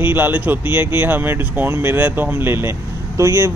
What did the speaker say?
लालच होती है कि हमें डिस्काउंट मिल रहा है तो हम ले लें। तो ये।